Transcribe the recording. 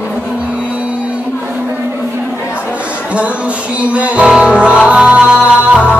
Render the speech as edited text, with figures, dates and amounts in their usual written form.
And she may rise.